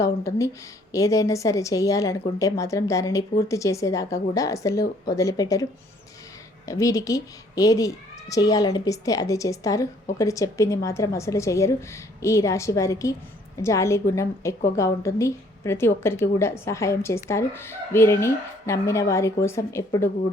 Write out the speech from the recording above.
ఉంటుంది. ఏదైనా సరే చేయాలనుకుంటే మాత్రం దానిని పూర్తి చేసేదాకా కూడా అసలు వదిలిపెట్టరు. వీరికి ఏది చేయాలనిపిస్తే అదే చేస్తారు. ఒకరు చెప్పింది మాత్రం అసలు చేయరు. ఈ రాశి వారికి జాలి గుణం ఎక్కువగా ఉంటుంది. ప్రతి ఒక్కరికి కూడా సహాయం చేస్తారు. వీరిని నమ్మిన వారి కోసం ఎప్పుడు కూడా.